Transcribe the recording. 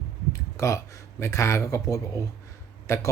ก็แม่ค้าก็โพสต์บอกโอ้แต่